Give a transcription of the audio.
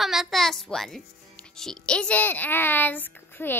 From the first one, she isn't as creative.